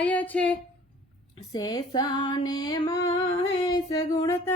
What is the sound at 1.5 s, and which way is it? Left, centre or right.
Music, centre.